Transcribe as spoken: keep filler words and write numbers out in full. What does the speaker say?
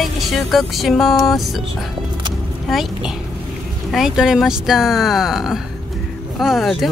収穫します。はい。はい、取れました。ああ、全